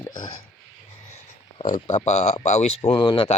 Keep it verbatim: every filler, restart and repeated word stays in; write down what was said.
Magpapawis po muna tayo.